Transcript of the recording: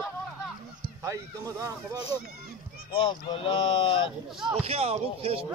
Ҳай, дама да хабар дод. Вах, блядь. Охи, абу пеш.